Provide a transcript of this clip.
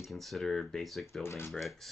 Consider basic building bricks.